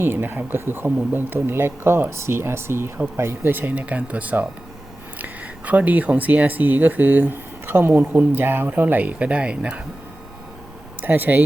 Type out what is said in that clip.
นะครับก็คือข้อมูลเบื้องต้นและก็ CRC เข้าไปเพื่อใช้ในการตรวจสอบ ข้อดีของ CRC ก็คือข้อมูลคุณยาวเท่าไหร่ก็ได้นะครับ ถ้าใช้